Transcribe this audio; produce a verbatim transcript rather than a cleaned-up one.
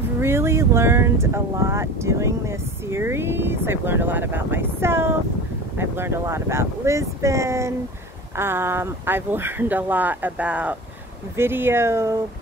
I've really learned a lot doing this series. I've learned a lot about myself. I've learned a lot about Lisbon. Um, I've learned a lot about video.